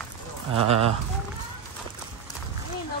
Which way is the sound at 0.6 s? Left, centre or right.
Centre.